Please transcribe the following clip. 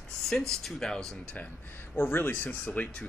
Since 2010, or really since the late